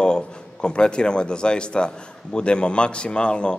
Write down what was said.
Kompletiramo je da zaista budemo maksimalno.